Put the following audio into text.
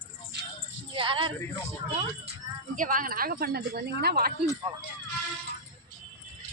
யாராருக்கு பிடிச்சிருக்கோ இங்கே வாங்க. நாகப்பட்டினத்துக்கு வந்தீங்கன்னா வாக்கிங் போகலாம்.